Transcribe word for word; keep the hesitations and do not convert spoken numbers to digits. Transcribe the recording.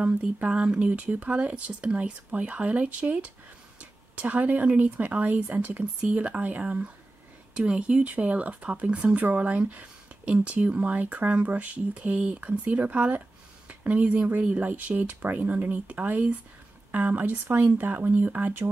From the Balm Nude two palette, it's just a nice white highlight shade. To highlight underneath my eyes and to conceal, I am doing a huge fail of popping some Drawline into my Crown Brush U K concealer palette, and I'm using a really light shade to brighten underneath the eyes. Um, I just find that when you add